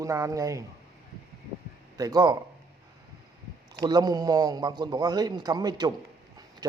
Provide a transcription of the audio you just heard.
นานไง แต่ก็ คนละมุมมองบางคนบอกว่าเฮ้ยมึงทำไม่จบ จะ